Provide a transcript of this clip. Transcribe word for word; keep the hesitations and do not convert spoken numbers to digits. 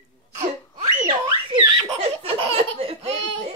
Je suis la.